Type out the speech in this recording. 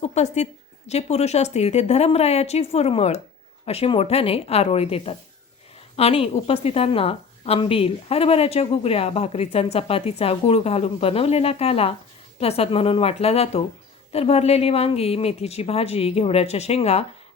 उपस्थित जे पुरुष असतील ते धरमरायाची फुरमळ अशी मोठ्याने आरोळी देतात आणि उपस्थितांना आंबील, हरभऱ्याच्या घुगऱ्या, भाकरीचा आणि चपातीचा गूळ घालून बनवलेला काला प्रसाद म्हणून वाटला जातो. तर भरलेली वांगी, मेथीची भाजी, घेवड्याच्या शेंगा.